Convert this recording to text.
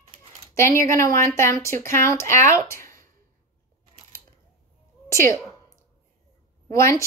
Then you're going to want them to count out 2. 1,